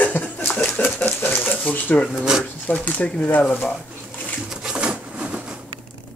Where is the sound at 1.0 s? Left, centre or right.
Left.